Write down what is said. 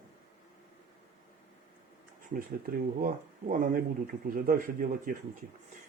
В смысле, три угла. Ладно, не буду тут уже. Дальше дело техники.